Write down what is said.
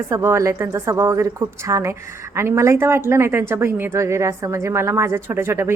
स्वभाव आलाय, त्यांचा स्वभाव वगैरे खूप छान आहे. आणि मला इथं वाटलं नाही त्यांच्या बहिणीत वगैरे असं, म्हणजे मला माझ्या छोट्या छोट्या बहिणी.